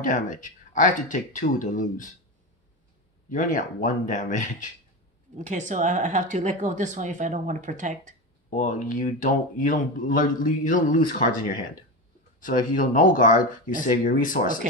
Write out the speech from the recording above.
Damage. I have to take 2 to lose. You're only at 1 damage. Okay, so I have to let go of this one if I don't want to protect. Well, you don't lose cards in your hand. So if you don't no guard, you save your resources.